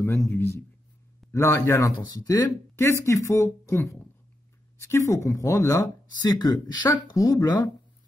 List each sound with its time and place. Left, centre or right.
0.3 s a woman's voice: left
1.8 s speech: left
2.7 s a woman's voice: left
6.2 s speech: left
7.2 s speech: left